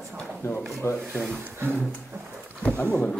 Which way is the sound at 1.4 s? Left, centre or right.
Right.